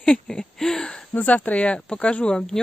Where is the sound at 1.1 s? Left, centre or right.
Left; by 2.5 s centre.